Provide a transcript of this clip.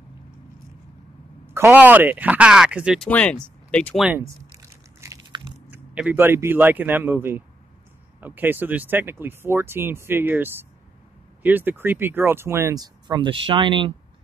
Called it. Haha, because they're twins. They twins. Everybody be liking that movie. Okay, so there's technically 14 figures. Here's the creepy girl twins from The Shining.